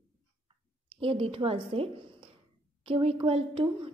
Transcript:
ইয়াত দি থোৱা আছে Q equal to.